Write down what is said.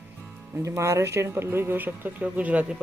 म्हणजे महाराष्ट्रीयन पल्लू घेऊ शकतो किंवा गुजराती.